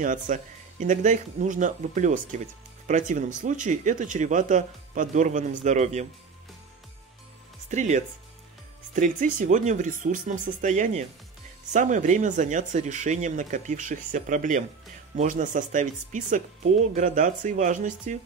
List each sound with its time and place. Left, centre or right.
0.0 s speech: right
7.7 s speech: right